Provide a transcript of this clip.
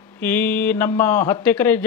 ಈ ನಮ್ಮ 10 ಎಕರೆ.